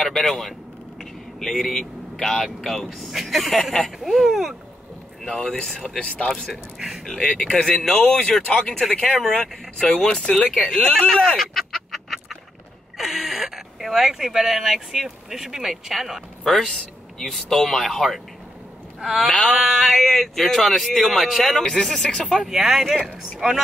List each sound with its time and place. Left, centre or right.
0.0 s a man's voice: centre
5.2 s speech: centre
6.5 s speech: centre
7.3 s speech: centre
8.7 s speech: centre; by 10.3 s left
10.7 s speech: centre
11.3 s chicken: centre
12.9 s speech: centre
19.5 s speech: centre
21.6 s speech: left
22.4 s speech: centre